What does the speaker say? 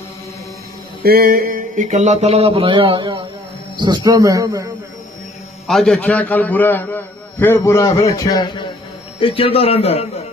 ایہہ اک اللہ تعالیٰ دا بنایا سسٹم ہے۔ اج اچھا ہے، کل برا ہے، فیر برا ہے، فیر اچھا ہے، ایہہ چلدا رہندا ہے۔